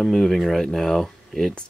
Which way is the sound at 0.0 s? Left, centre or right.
Centre.